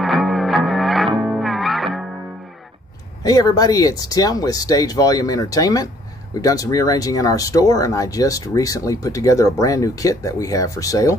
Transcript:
Hey everybody, it's Tim with Stage Volume Entertainment. We've done some rearranging in our store, and I just recently put together a brand new kit that we have for sale.